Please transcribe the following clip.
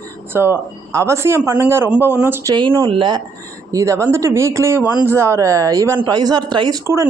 So அவசியம் பண்ணுங்கள். ரொம்ப ஒன்றும் ஸ்ட்ரெயினும் இல்லை. இதை வந்துட்டு weekly once or even twice or thrice கூட.